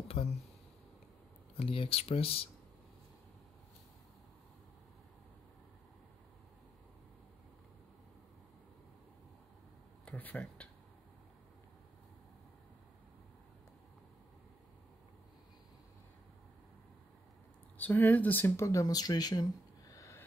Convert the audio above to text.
Open AliExpress. Perfect. So here is the simple demonstration.